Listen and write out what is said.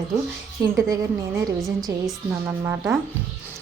ఇంటి దగ్గర నేనే రివిజన్ చేయిస్తున్నాను అనమాట.